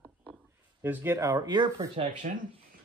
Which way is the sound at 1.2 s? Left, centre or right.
Right.